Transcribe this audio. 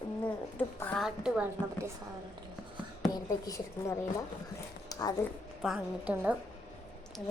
ഇന്ന് ഇത് പാട്ട് പാടുന്ന പറ്റിയ സാധനം ഉണ്ടല്ലോ, പേരെന്തൊക്കെ ശരിക്കും അറിയില്ല, അത് വാങ്ങിയിട്ടുണ്ട്.